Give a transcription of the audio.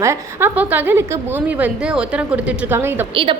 அப்போ ககனுக்கு பூமி வந்து ஒத்தரம் கொடுத்துட்டு இருக்காங்க. இதை